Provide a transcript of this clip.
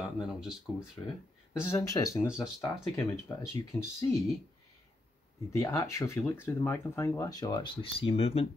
And then I'll just go through. This is interesting. This is a static image, but as you can see, the actual, if you look through the magnifying glass, you'll actually see movement.